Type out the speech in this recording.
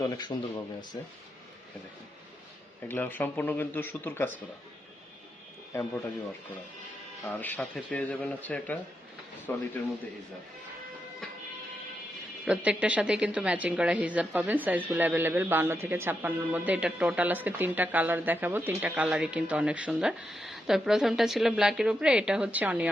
অনেক সুন্দরভাবে আছে। দেখেন, এগুলা সম্পূর্ণ কিন্তু সুতোর কাজ করা, এমব্রয়ডারি ওয়ার্ক করা। আর সাথে পেয়ে যাবেন হচ্ছে একটা সলিডের মধ্যে হিজাব। প্রত্যেকটার সাথে কিন্তু ম্যাচিং করা হিজাব পাবেন। সাইজগুলো অ্যাভেলেবেল 52 থেকে 56-র মধ্যে। এটা টোটাল আজকে তিনটা কালার দেখাবো, তিনটা কালারই কিন্তু অনেক সুন্দর। তো প্রথমটা ছিল ব্ল্যাকের উপরে, এটা হচ্ছে অনিয়ন।